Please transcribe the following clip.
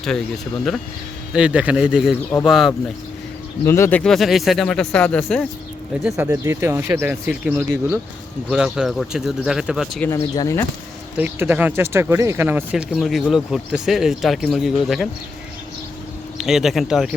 হয়ে গেছে বন্ধুরা। এই দেখেন, এই দিকে অভাব নাই বন্ধুরা, দেখতে পাচ্ছেন এই সাইডে আমার একটা ছাদ আছে। এই যে ছাদের দ্বিতীয় অংশে দেখেন সিল্কি মুরগিগুলো ঘোরাফেরা করছে। যদি দেখাতে পারছি কিনা আমি জানি না, তো একটু দেখানোর চেষ্টা করি। এখানে আমার সিল্কি মুরগিগুলো ঘুরতেছে। এই টার্কি মুরগিগুলো দেখেন, এই দেখেন টার্কি।